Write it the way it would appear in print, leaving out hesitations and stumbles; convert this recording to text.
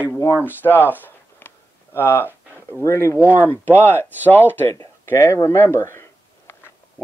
Warm stuff. Really warm, but salted. Okay, remember.